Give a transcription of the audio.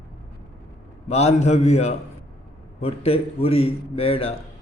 ಬಾಂಧವ್ಯ, ಹೊಟ್ಟೆ ಉರಿ ಬೇಡ.